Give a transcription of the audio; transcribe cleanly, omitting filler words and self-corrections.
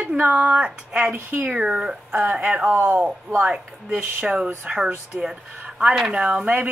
Not adhere at all like this shows hers did. I don't know. Maybe.